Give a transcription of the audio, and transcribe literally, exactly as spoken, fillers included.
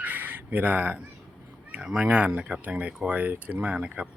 เวลา มางานนะครับจังไดคอยขึ้นมานะครับ